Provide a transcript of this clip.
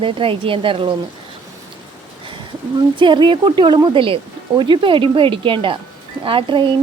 Try ചെയ്യാൻ തരുള്ളൂ എന്ന്. ചെറിയ കുട്ടികൾ മുതൽ ഒരു പേടിയും പേടിക്കേണ്ട. ആ ട്രെയിൻ.